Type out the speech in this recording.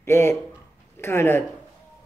It kind of